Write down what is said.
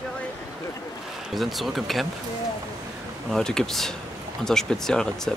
Wir sind zurück im Camp und heute gibt's unser Spezialrezept.